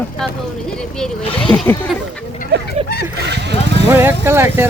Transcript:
મૂળ 1 કલાક છે.